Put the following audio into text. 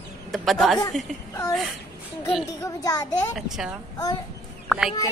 बता दे और घंटी को बजा दे। अच्छा, और लाइक।